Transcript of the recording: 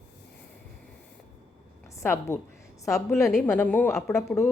సబ్బులని మనము అప్పుడప్పుడు.